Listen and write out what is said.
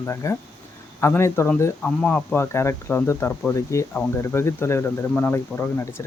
இருந்தாங்க. அதனைத் தொடர்ந்து அம்மா அப்பா கேரக்டரில் வந்து தற்போதைக்கு அவங்க வெகு தொலைவில் வந்து ரொம்ப நாளைக்கு பிறகு நடிச்சிருக்காங்க.